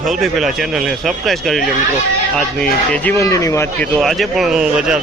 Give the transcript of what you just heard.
સૌથી પહેલાં ચેનલને સબસ્ક્રાઈબ કરી લો મિત્રો. આજની તેજી મંદીની વાત કરીએ તો આજે પણ બજાર.